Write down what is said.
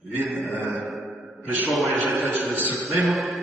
Він прийшов в моє життя через цю книгу.